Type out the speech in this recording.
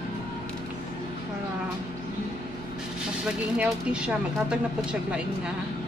Para mas maging healthy siya, maghatag na po siya lain nga.